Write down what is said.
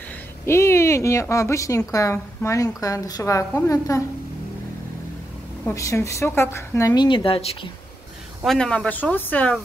И обычненькая маленькая душевая комната. В общем, все как на мини-дачке. Он нам обошелся.